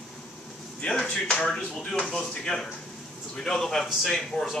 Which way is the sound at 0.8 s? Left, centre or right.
Left.